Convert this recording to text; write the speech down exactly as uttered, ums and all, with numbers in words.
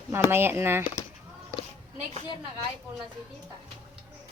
Mamaya na. Next year, naka-iPhone na si tita.